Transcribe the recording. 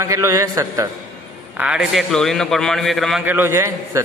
કેટલો છે? 17. આ રીતે ક્લોરીનનો પરમાણુય ક્રમાંક કેટલો છે?